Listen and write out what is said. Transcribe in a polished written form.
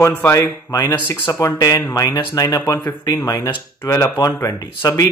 5, -6 upon 10, -9 upon 15, -12 upon 20। सभी।